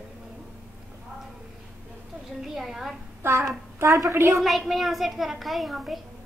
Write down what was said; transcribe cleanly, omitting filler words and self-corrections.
तो जल्दी आ यार। तार पकड़ियो। माइक में यहाँ सेट कर रखा है यहाँ पे।